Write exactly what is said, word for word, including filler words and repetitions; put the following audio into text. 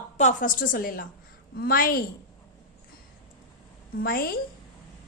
அப்பா ஃபஸ்ட்டு சொல்லிடலாம். My my.